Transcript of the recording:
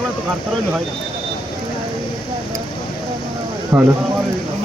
Hello.